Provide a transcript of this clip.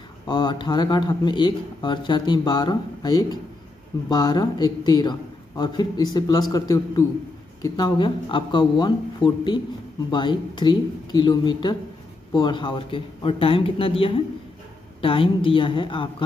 और 18 का 8 हाथ में 1 और 4 3 12 1 12 1 13, और फिर इससे प्लस करते हो 2, कितना हो गया आपका 140/3 kilometre per hour के। और टाइम कितना दिया है, टाइम दिया है आपका।